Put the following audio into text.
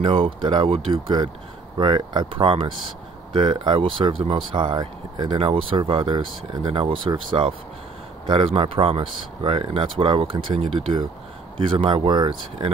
Know that I will do good, right? I promise that I will serve the Most High, and then I will serve others, and then I will serve self. That is my promise, right? And that's what I will continue to do. These are my words, and